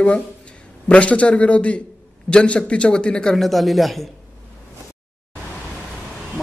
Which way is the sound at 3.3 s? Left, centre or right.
Centre.